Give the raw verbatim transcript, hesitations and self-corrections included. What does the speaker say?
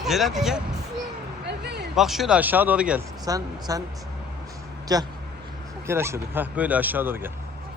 Gel hadi gel. Evet. Bak şöyle aşağı doğru gel. Sen sen gel. Gel aşağı doğru. Heh, böyle aşağı doğru gel.